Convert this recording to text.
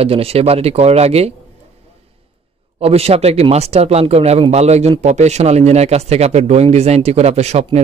জন্য। সে বাড়িটি করার আগে অবশ্যই আপনি একটি মাস্টার প্ল্যান করবেন এবং ভালো একজন প্রফেশনাল ইঞ্জিনিয়ারের কাছ থেকে আপনার ড্রয়িং ডিজাইনটি করে আপনার স্বপ্নের।